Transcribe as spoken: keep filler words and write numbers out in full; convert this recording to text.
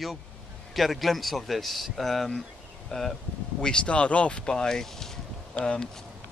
You'll get a glimpse of this. Um, uh, we start off by um,